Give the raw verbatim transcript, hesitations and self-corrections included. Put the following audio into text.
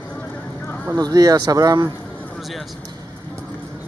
Buenos días, Abraham. Buenos días.